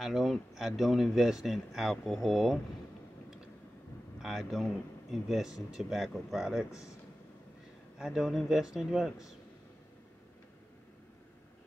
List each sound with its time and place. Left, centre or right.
0.0 s speech: centre
4.2 s speech: centre
6.7 s speech: left
8.0 s speech: centre